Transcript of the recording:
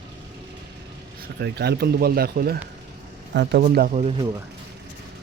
सकाळी काल पण तुम्हाला दाखवलं, आता पण दाखवलं. हे बघा.